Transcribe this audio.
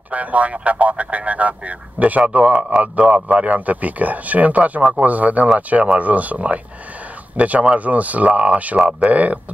B2 nu se poate, că e negativ. Deci a doua variantă pică. Și ne întoarcem acum să vedem la ce am ajuns noi. Deci am ajuns la A și la B.